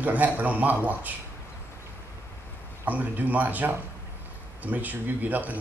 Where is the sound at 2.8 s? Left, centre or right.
Right.